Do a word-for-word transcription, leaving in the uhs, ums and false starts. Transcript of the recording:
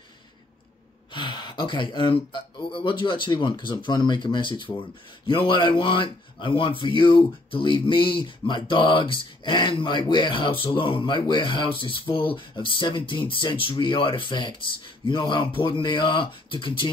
Okay, um, what do you actually want? Because I'm trying to make a message for him. You know what I want? I want for you to leave me, my dogs, and my warehouse alone. My warehouse is full of seventeenth century artifacts. You know how important they are to continue.